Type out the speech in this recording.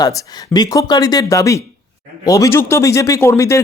বিক্ষোভকারীদের দাবি, অভিযুক্ত বিজেপি কর্মীদের।